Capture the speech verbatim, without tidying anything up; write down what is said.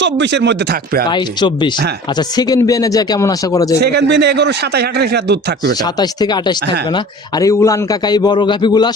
চব্বিশের মধ্যে থাকবে আর কি। বাইশ চব্বিশ। হ্যাঁ। আচ্ছা, সেকেন্ড বিয়ানে যা কেমন আশা করা যায়? সেকেন্ড দিনে এগারো সাতাশ আঠাশ লিটার দুধ থাকবে বেটা। সাতাশ থেকে আঠাশ থাকবে না? আর এই উলান কাকা, এই বড় গাভিগুলা।